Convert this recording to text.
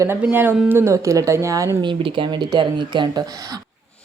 അപ്പം ഞാനൊന്നും നോക്കിയില്ല കേട്ടോ, ഞാനും മീൻ പിടിക്കാൻ വേണ്ടിയിട്ട് ഇറങ്ങിയിരിക്കുകയാണ് കേട്ടോ.